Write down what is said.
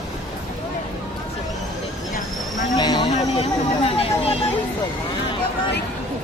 มาแล้วมาแล้วมาแล้ว สวยมาก